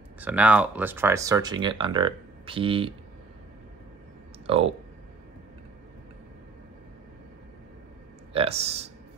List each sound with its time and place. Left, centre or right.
0.2 s speech: centre
4.5 s speech: centre
8.3 s speech: centre